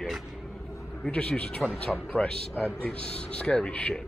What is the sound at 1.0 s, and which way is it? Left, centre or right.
Speech, left.